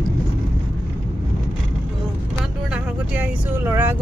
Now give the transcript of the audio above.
ইমান দূৰ নাহৰকটীয়া আহিছোঁ, ল'ৰা।